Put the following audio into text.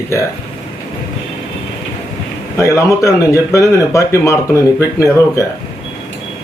ఇలా అమ్ముతాను నేను చెప్పాను, నేను పార్టీ మారుతున్నాను, నీ పెట్టిన ఎదవకే.